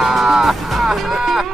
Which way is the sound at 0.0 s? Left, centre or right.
Centre.